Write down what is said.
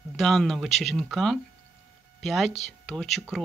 Данного черенка 5 точек роста.